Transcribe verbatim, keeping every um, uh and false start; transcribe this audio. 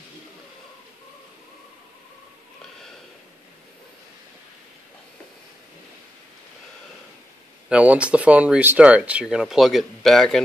Now once the phone restarts, you're gonna plug it back in.